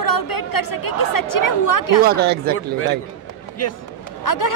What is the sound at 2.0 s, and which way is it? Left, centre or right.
Speech, right.